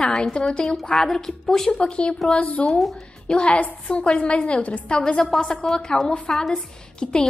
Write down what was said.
Tá, então eu tenho um quadro que puxa um pouquinho pro azul e o resto são cores mais neutras. Talvez eu possa colocar almofadas que tem